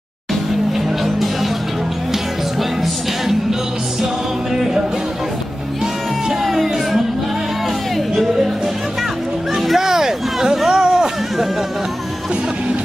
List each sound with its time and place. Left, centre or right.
1.0 s music: centre
6.4 s music: centre
9.8 s a sound: centre